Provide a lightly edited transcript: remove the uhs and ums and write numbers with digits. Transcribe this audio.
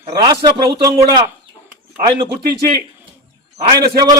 రాష్ట్ర ప్రభుత్వం కూడా ఆయన్ను గుర్తించి ఆయన సేవలు.